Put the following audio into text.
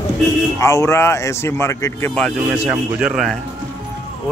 आवरा ऐसी मार्केट के बाजू में से हम गुजर रहे हैं।